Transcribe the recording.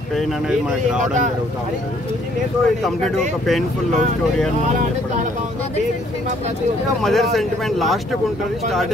Pain అనేది మనకు రావడం జరుగుతూ ఉంటుంది. సో ఇది కంప్లీట్ ఒక painful love story అని మనం చెప్పడం జరుగుతుంది. మదర్ సెంటిమెంట్ లాస్ట్కి ఉంటుంది, స్టార్టింగ్.